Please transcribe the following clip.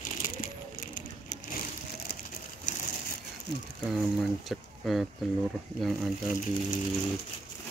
Kita mencek telur yang ada di.